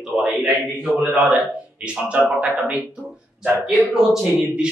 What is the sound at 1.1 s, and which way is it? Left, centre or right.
A man's voice, centre.